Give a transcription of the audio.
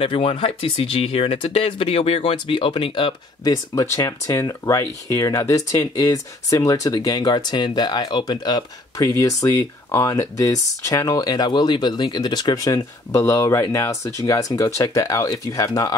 Everyone, HypeTCG here, and in today's video we are going to be opening up this Machamp tin right here. Now this tin is similar to the Gengar tin that I opened up previously on this channel, and I will leave a link in the description below right now so that you guys can go check that out if you have not.